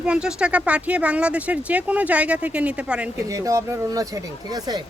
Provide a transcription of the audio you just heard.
50 টাকা পাঠিয়ে বাংলাদেশের যে কোনো জায়গা থেকে নিতে পারেন কিন্তু। এটাও আপনার অন্য সেটিং, ঠিক আছে?